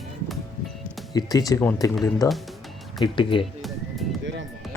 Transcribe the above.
ಇತ್ತೀಚೆಗೆ ಒಂದು ತಿಂಗಳಿಂದ ಇಟ್ಟಿಗೆ.